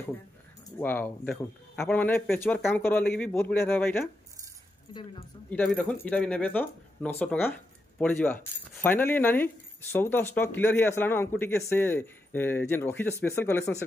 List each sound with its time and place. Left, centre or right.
0.7 s speech: centre
5.5 s speech: centre